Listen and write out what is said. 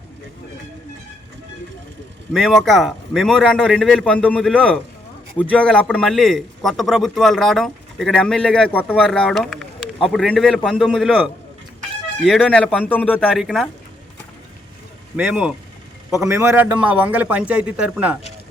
మేము ఒక మెమోరాండం 2019లో ఉద్యోగాలు, అప్పుడు మళ్ళీ కొత్త ప్రభుత్వాలు రావడం, ఇక్కడ ఎమ్మెల్యేగా కొత్త వారు రావడం, అప్పుడు 2019లో 7వ నెల 19వ తారీఖున మేము ఒక మెమోరాండం మా వంగలి పంచాయతీ తరపున.